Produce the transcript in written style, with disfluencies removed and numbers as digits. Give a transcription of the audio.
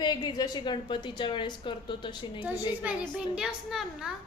वेगळी, जशी गणपतीच्या वेळेस करतो तशी नाही, ही वेगळी तशीच पाहिजे. असते. भेंडी असणार ना.